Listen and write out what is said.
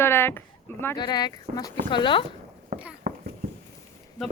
Gorek, Gorek, masz piccolo? Tak.